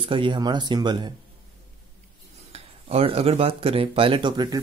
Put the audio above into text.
इसका ये हमारा सिंबल है। और अगर बात करें पायलट ऑपरेटेड।